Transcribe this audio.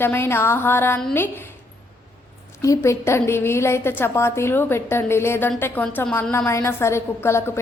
ఇష్టమైన ఆహారాన్ని పెట్టండి. వీలైతే చపాతీలు పెట్టండి, లేదంటే కొంచెం అన్నమైనా సరే కుక్కలకు.